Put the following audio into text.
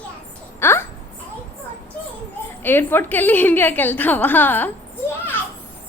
ఎయిర్పోర్ట్కి వెళ్ళి ఇండియాకి వెళ్తావా?